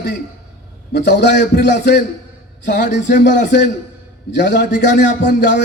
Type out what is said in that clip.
मग 14 एप्रिल असेल, 6 डिसेंबर असेल, ज्या ज्या ठिकाणी आपण ज्यावेळी.